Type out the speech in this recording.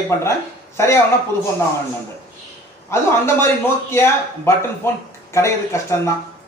பண்ணுறேன். சரியாகணும்னா புது ஃபோன் தான் வாங்கணும் நண்பர். அதுவும் அந்த மாதிரி Nokia button phone கிடைக்கிறது கஷ்டம்தான்.